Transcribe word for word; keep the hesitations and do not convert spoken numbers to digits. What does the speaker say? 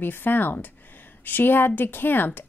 Be found. She had decamped.